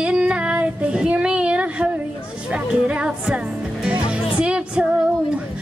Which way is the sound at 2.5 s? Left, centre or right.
Centre.